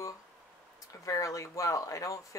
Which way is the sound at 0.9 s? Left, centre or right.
Left.